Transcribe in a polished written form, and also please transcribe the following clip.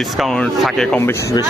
Discount থাকে কম বেশি বেশ।